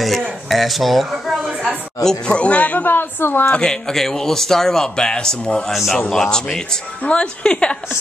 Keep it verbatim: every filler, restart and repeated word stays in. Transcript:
Asshole. We'll pro- Rap about salami. Okay, okay. We'll, we'll start about Bass and we'll end on lunch meats. Lunch, yeah.